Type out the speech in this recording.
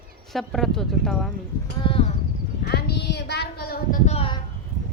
सपरात होतो तेव्हा आम्ही. हा, आम्ही बारकाला होतो तेव्हा.